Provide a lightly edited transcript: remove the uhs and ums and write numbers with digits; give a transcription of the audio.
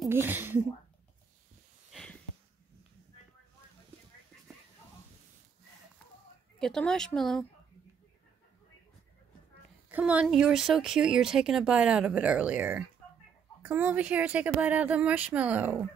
Get the marshmallow. Come on, you were so cute. You were taking a bite out of it earlier. Come over here, take a bite out of the marshmallow.